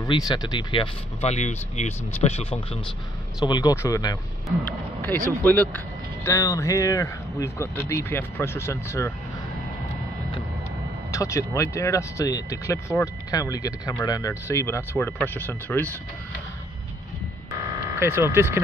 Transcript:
Reset the DPF values using special functions, so we'll go through it now. Okay, so if we look down here, we've got the DPF pressure sensor. I can touch it right there, that's the clip for it. Can't really get the camera down there to see, but that's where the pressure sensor is. Okay, so I've disconnected.